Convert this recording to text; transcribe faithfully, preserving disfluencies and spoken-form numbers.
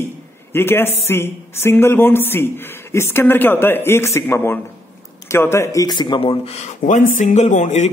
ये क्या है? C, single bond C. इसके अंदर क्या होता है? एक सिग्मा बॉन्ड। क्या होता है? एक sigma bond. One single bond is.